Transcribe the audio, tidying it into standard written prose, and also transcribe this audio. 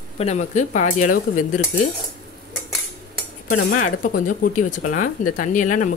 இப்போ நமக்கு பாதி அளவுக்கு வெந்திருக்கு. இப்போ நம்ம அடுப்பை கொஞ்சம் கூட்டி வச்சுக்கலாம். இந்த தண்ணியெல்லாம் நமக்கு.